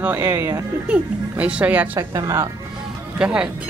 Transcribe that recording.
Area. Make sure y'all check them out. Go ahead.